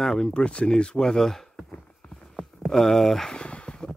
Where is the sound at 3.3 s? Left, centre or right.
Left.